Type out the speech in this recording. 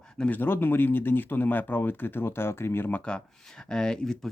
На міжнародному рівні, де ніхто не має права відкрити рота, окрім Єрмака. І відповідно.